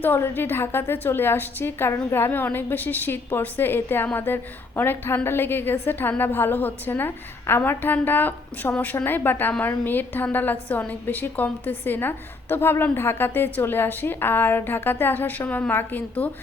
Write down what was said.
তো অলরেডি ঢাকাতে চলে আসছি, কারণ গ্রামে অনেক বেশি শীত পড়ছে, এতে আমাদের অনেক ঠান্ডা লেগে গেছে, ঠান্ডা ভালো হচ্ছে না। আমার ঠান্ডা সমস্যা নাই, বাট আমার মেয়ের ঠান্ডা লাগছে অনেক বেশি, কমতেছে না। তো ভাবলাম ঢাকাতে চলে আসি। আর ঢাকাতে আসার সময় মা কিন্তু